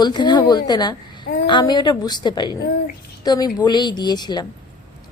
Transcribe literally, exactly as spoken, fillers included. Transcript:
বলতে না বলতে না আমি ওটা বুঝতে পারিনি, তো আমি বলেই দিয়েছিলাম।